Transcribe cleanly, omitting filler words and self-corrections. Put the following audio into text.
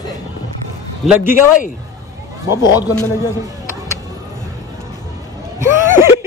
लग गई क्या भाई? वो बहुत गंदे लगी ऐसे।